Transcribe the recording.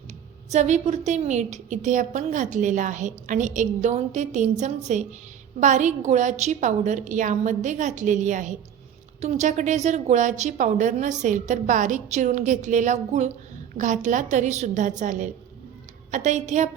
चवीपुरते मीठ इथे आपण घातलेलं आहे आणि एक 2 ते 3 चमचे बारीक गुळाची पावडर यामध्ये घातलेली आहे. तुमच्याकडे जर गुळाची पावडर नसेल तर बारीक चिरून घेतलेला गूळ घातला तरीसुद्धा चालेल. आता इथे आपण